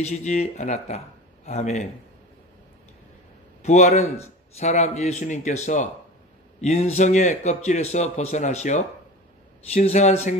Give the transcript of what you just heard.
계시지 않았다. 아멘. 부활은 사람 예수님께서 인성의 껍질에서 벗어나시어 신성한